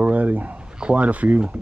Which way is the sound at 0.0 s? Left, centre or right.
Right.